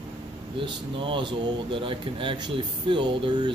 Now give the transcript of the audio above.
This nozzle that I can actually feel, there